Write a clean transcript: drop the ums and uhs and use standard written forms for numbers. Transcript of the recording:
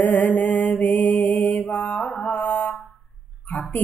වේවා.